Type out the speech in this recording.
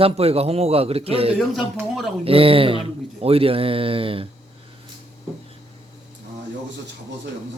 영산포에가 홍어가 그렇게 그러니까 영산포 홍어라고 예. 유명하는 거지. 오히려 예. 아, 여기서 잡아서 영상.